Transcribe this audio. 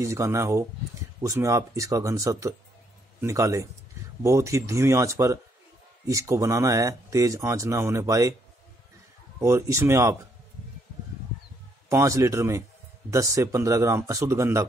चीज़ का ना हो, उसमें आप इसका घनसत्व निकालें। बहुत ही धीमी आंच पर इसको बनाना है, तेज आंच ना होने पाए। और इसमें आप 5 लीटर में 10 से 15 ग्राम अशुद्ध गंधक।